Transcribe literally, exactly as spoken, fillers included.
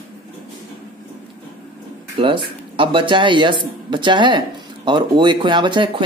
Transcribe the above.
Plus, अब बचा है यस बचा है और ओ एक यहाँ बचा है।